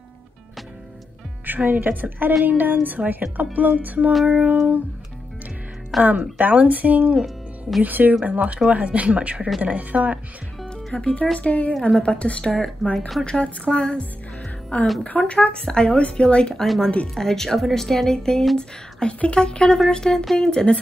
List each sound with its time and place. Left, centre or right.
1.4 s a woman's voice: right
5.9 s a woman's voice: centre
6.3 s a woman's voice: right
10.9 s speech: left
12.8 s a woman's voice: centre
13.2 s a woman's voice: centre
15.0 s speech: left
16.6 s a woman's voice: centre